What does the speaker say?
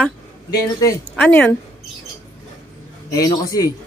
Hindi, ano te? Ano yun? Eh, ano kasi?